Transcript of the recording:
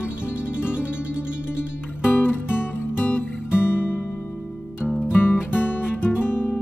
(no speech)